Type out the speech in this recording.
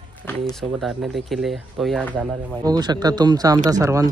आणि सोबत आरणे देखील आहे, तो या जाणार आहे. बघू शकता तुमचा आमचा सर्वांचा.